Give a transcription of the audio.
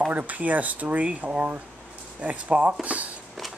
Or the PS3 or Xbox.